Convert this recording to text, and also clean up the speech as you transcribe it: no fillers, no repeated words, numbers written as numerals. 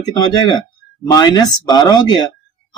कितना हो जाएगा, -12 हो गया।